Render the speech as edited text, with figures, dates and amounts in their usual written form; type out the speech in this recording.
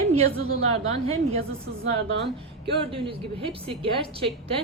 Hem yazılılardan hem yazısızlardan gördüğünüz gibi hepsi gerçekten.